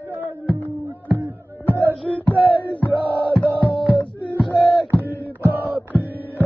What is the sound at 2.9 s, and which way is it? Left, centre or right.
Music, left.